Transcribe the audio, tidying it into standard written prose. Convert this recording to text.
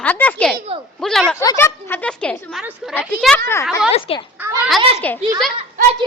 হাত দেশকে বুঝলাম না। ওই চাপ, হাত দেশকে। তুই চাপ, হাত দেশকে, হাত দেশকে।